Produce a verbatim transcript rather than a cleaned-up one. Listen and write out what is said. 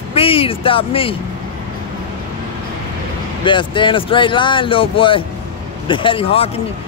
Speed to stop me. Better stay in a straight line, little boy. Daddy honking you.